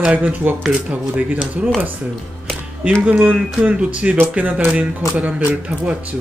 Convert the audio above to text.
낡은 조각배를 타고 내기 장소로 갔어요. 임금은 큰 돛이 몇 개나 달린 커다란 배를 타고 왔죠.